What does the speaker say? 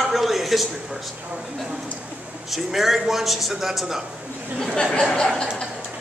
Really a history person. She married one, she said that's enough.